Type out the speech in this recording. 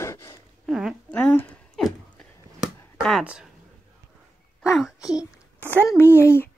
Alright, yeah. Ads. Wow, he sent me a